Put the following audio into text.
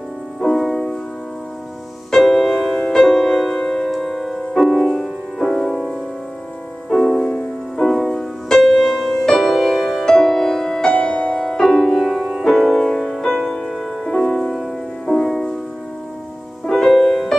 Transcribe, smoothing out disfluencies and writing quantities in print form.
(no speech)